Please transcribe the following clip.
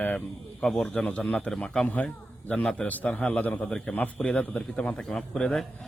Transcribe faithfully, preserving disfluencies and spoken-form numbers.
কবর যেন জান্নাতের মাকাম হয়, জান্নাতের স্থান হয়। আল্লাহ যেন তাদেরকে মাফ করিয়ে দেয়, তাদের পিতামাতাকে মাফ করে দেয়।